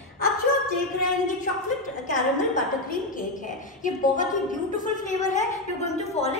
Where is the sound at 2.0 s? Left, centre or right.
Left.